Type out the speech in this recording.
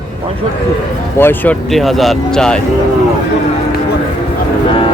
65,000 চাই।